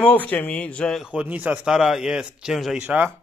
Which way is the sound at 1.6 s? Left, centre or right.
Centre.